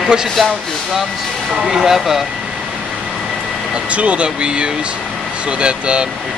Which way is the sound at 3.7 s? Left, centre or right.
Right.